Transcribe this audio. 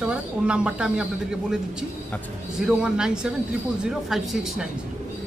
পারেন। ওর নাম্বারটা আমি আপনাদেরকে বলে দিচ্ছি। আচ্ছা। 01970005690।